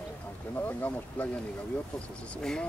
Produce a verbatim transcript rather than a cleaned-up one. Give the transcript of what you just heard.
Aunque no tengamos playa ni gaviotas, pues es una.